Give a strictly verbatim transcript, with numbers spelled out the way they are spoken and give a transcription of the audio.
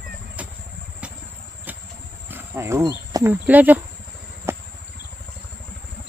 Ayo. Ừ, lên rồi.